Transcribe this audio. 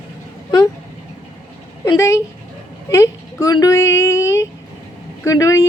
എന്തായി? ഗുണ്ടുവേ ഗുണ്ടുമണി.